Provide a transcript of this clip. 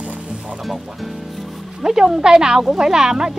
Có là bông quá. Nói chung cây nào cũng phải làm đó.